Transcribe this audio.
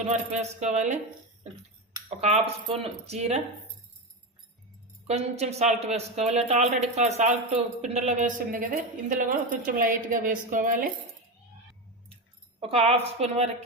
వరకు వేసుకోవాలి. ఒక హాఫ్ స్పూన్ జీరా, కొంచెం సాల్ట్ వేసుకోవాలి. అంటే ఆల్రెడీ సాల్ట్ పిండిలో వేసింది కదా, ఇందులో కూడా కొంచెం లైట్గా వేసుకోవాలి. ఒక హాఫ్ స్పూన్ వరకు.